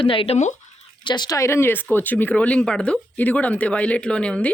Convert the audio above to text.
Item just iron చేసుకోవచ్చు, మీకు rolling పడదు. ఇది కూడా అంతే, వైలెట్లోనే ఉంది.